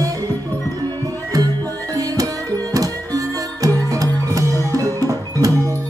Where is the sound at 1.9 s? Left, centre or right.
Right.